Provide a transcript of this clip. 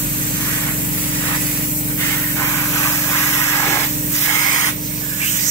(no speech)